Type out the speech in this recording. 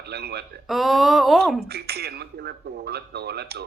ละงวด โอ้ โอ้ คือเคนมันคือละโตละโตละโต